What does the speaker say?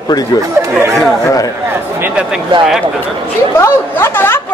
Pretty good. Yeah. All right. Made that thing crack. She both. I thought I.